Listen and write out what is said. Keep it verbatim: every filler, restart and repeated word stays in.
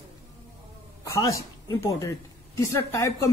खास इंपॉर्टेंट। तीसरा टाइप का।